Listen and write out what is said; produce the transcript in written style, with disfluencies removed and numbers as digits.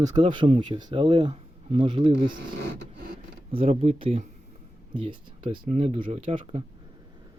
Не сказав, що мучився, але можливість зробити є. Тобто не дуже тяжко.